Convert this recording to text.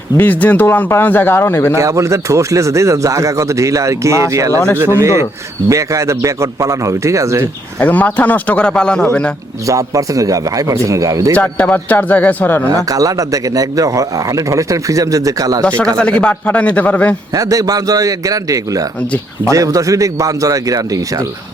20 দিন তোলান পালানোর জায়গা আরো নেবে না? কেবল তো ঠোস লেছে, দেখছেন জায়গা কত ঢিলা আর কি এরিয়া। মাশাআল্লাহ, অনেক সুন্দর। বেকায়দা ব্যাকট পালান হবে, ঠিক আছে। একদম মাথা নষ্ট করা পালান হবে না? জাত পার্সেন্টের গাবে, হাই পার্সেন্টের গাবে, দেখছেন? চারটা বা চার জায়গায় ছড়ানো না? কালারটা দেখেন, একদম 100 হলস্টাইন ফ্রিজিয়ান যে কালার। দর্শকরা চাইলে কি বাট ফাটা নিতে পারবে? হ্যাঁ, দেখ বান জোড়া গ্যারান্টি এগুলা। যে দর্শক দেখ বান জোড়া গ্যারান্টি ইনশাআল্লাহ।